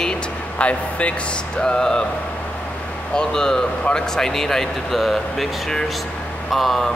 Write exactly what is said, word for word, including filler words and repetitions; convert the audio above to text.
I fixed uh, all the products I need. I did the mixtures. Um,